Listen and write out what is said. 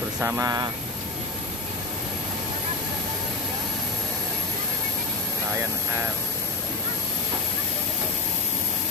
Bersama Lion Air.